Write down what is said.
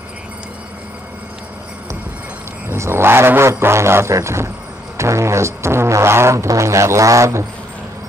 There's a lot of work going out there, turning this team around, pulling that log.